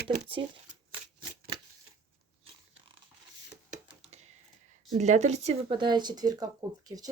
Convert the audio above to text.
Тельців. Для тельців випадає четвірка кубків.